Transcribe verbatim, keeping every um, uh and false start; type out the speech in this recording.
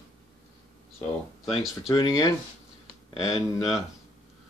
So thanks for tuning in, and uh,